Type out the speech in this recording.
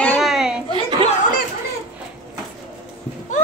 Ay. Ulit mo, ulit, ulit.